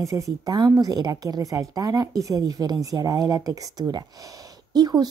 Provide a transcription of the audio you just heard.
Necesitábamos era que resaltara y se diferenciara de la textura. Y justo